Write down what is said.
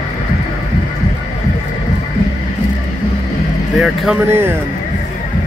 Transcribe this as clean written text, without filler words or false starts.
They are coming in.